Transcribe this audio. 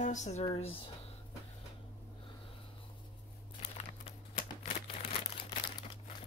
Scissors.